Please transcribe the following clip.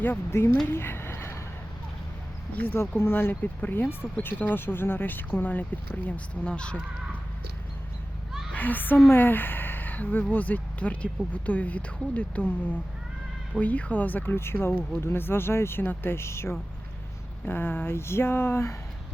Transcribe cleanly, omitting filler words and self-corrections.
Я в Димері їздила в комунальне підприємство, почитала, що вже нарешті комунальне підприємство наше саме вивозить тверді побутові відходи, тому поїхала, заключила угоду, незважаючи на те, що я.